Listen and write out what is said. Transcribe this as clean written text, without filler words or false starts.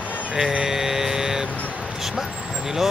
תשמע, אני לא.